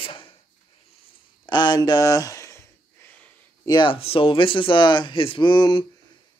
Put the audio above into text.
And yeah, so this is his room.